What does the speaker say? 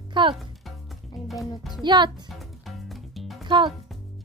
Kalk. Hani ben otur. Yat. Kalk.